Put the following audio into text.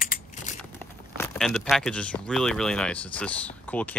And the package is really, really nice. It's this cool